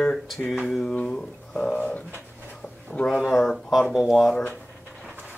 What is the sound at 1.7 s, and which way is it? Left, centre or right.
Bird, left.